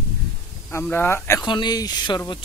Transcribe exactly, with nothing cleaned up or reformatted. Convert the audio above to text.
আমরা এখন এই সর্বোচ্চ।